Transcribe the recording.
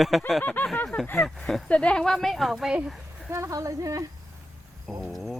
แสดงว่าไม่ออกไปนั่นเขาเลยใช่ไหม โอ้โห